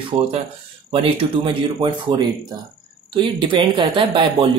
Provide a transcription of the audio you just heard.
था, 1:2 में 0.48 था। तो ये डिपेंड करता है बाय वॉल्यूम।